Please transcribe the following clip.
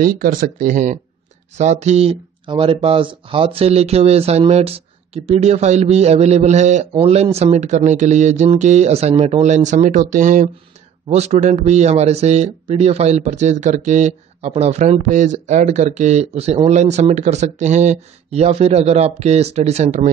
ही कर सकते हैं। साथ ही हमारे पास हाथ से लिखे हुए असाइनमेंट्स की PDF file भी अवेलेबल है ऑनलाइन सबमिट करने के लिए। जिनके assignment online submit होते हैं वो स्टूडेंट भी हमारे से PDF file purchase करके अपना front page add करके उसे ऑनलाइन सबमिट कर सकते हैं, या फिर अगर आपके स्टडी सेंटर में।